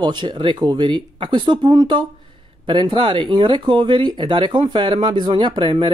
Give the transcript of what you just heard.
Voce recovery. A questo punto, per entrare in recovery e dare conferma, bisogna premere.